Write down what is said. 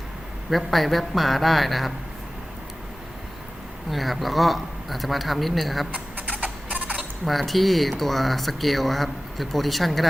แวบไปแวบมาได้นะครับ นี่ครับแล้วก็อาจจะมาทำนิดนึงครับ มาที่ตัวสเกลครับหรือ position ก็ได้